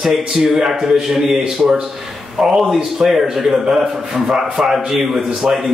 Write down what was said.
Take-Two, Activision, EA Sports, all of these players are going to benefit from 5G with this lightning.